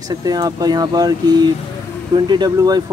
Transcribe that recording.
सकते हैं आपका यहाँ पर कि 20W by।